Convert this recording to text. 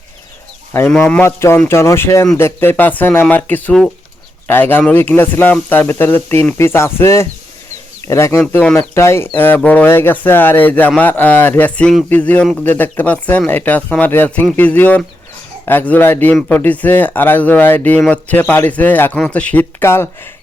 আমি মোহাম্মদ চঞ্চল হোসেন। দেখতেই পাচ্ছেন আমার কিছু টাইগার মুরগি কিনেছিলাম, তার ভিতরে যে 3 পিস আছে, এরা কিন্তু অনেকটাই বড় হয়ে গেছে। আর এই যে আমার রেসিং পিজিয়ন যে দেখতে পাচ্ছেন, এটা হচ্ছে আমার রেসিং পিজিয়ন। এক জোড়ায় ডিম পড়িছে, আর এক জোড়ায় ডিম হচ্ছে পাড়িছে। এখন হচ্ছে শীতকাল।